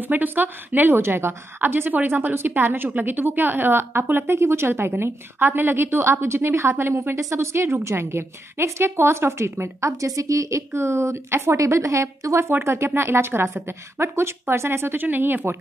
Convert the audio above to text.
Movement उसका निल हो जाएगा। अब जैसे फॉर एग्जांपल उसके पैर में चोट लगी तो वो क्या आपको लगता है कि वो चल पाएगा? नहीं। हाथ में लगी तो आप जितने भी हाथ वाले मूवमेंट है सब उसके रुक जाएंगे। नेक्स्ट क्या, cost of treatment. अब जैसे कि एक अफोर्डेबल है तो वो अफोर्ड करके अपना इलाज करा सकते हैं, बट कुछ पर्सन ऐसा होते हैं जो नहीं अफोर्ड।